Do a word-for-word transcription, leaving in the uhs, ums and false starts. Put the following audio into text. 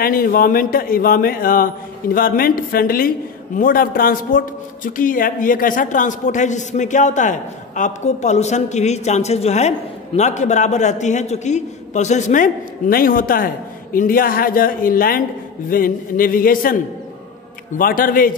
And environment environment friendly mode of transport. चूँकि ये एक ऐसा ट्रांसपोर्ट है जिसमें क्या होता है, आपको पॉल्यूशन की भी चांसेस जो है ना के बराबर रहती हैं, चूँकि पॉल्यूशन इसमें नहीं होता है। India has a inland navigation waterways.